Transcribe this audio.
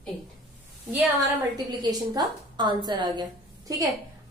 8। ये हमारा मल्टीप्लीकेशन का आंसर आ गया, ठीक है।